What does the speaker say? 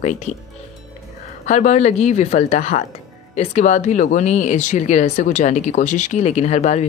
गई थी। हर बार लगी विफलता हाथ। इसके बाद भी लोगों ने इस झील के रहस्य को जानने की कोशिश की, लेकिन हर बार।